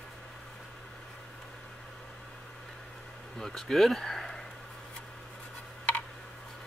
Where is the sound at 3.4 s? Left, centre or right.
Centre.